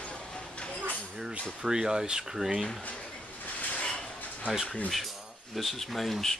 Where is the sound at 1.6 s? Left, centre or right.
Centre.